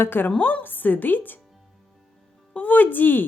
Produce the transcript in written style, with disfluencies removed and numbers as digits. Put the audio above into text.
За кермом сидить водій.